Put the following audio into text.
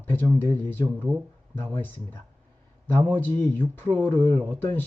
배정될 예정으로 나와 있습니다. 나머지 6%를 어떤